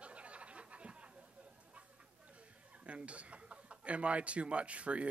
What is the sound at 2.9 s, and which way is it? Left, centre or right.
Speech, right.